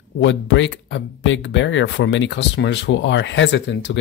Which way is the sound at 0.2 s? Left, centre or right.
Left.